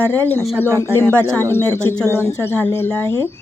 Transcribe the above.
लिंबाचं आणि मिरचीचं लोणचं झालेलं आहे.